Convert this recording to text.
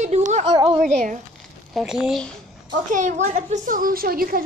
Door or over there? Okay. Okay, one episode will show you because.